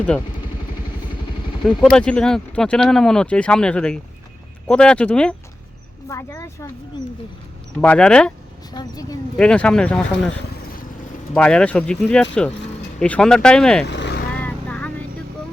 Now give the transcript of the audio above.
তো তুমি কোথায় ছিলে? তোমার চেনা চেনা মনে হচ্ছে। এই সামনে এসে দেখি, কোথায় আছো তুমি? বাজারে সবজি কিনতে। বাজারে সবজি কিনতে। এখানে সামনে এসো, আমার সামনে এসো। বাজারে সবজি কিনতে যাচ্ছ এই সন্ধ্যার টাইমে? হ্যাঁ, দাম একটু কম।